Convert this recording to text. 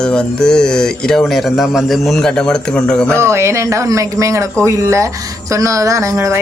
அது வந்து இரவு நேரம் தான் வந்து முன்கட்டம் எடுத்து கொண்டிருக்கோம். ஓ, ஏனெண்டா உண்மைக்குமே எங்களோட கோயிலில் சொன்னதுதான் எங்களோட.